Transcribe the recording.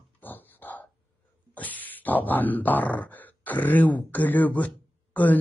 Болды. Күстабандар кіреукелеп өткен.